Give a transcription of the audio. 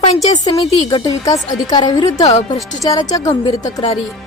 पंचायत समिती गटविकास अधिकाऱ्याविरुद्ध भ्रष्टाचाराच्या गंभीर तक्रारी.